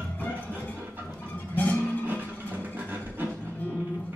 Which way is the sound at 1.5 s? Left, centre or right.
Left.